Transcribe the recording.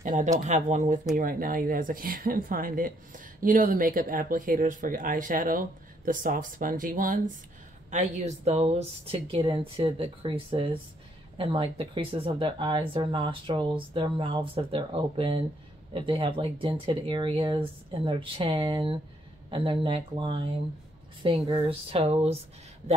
And I don't have one with me right now, you guys. I can't find it. You know the makeup applicators for your eyeshadow, the soft spongy ones? I use those to get into the creases and like the creases of their eyes, their nostrils, their mouths if they're open, if they have like dented areas in their chin and their neckline, fingers, toes.